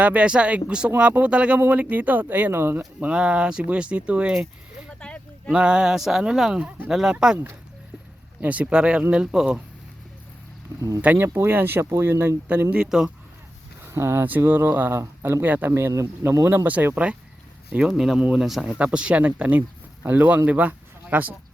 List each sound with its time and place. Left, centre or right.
0.0 s speech: centre
3.1 s speech: centre
4.9 s a sound: centre
5.5 s speech: centre
8.4 s speech: centre
10.8 s speech: right
11.0 s speech: right
12.7 s speech: centre
13.8 s speech: right
16.3 s speech: right; by 18.4 s centre
18.4 s speech: centre
18.8 s speech: centre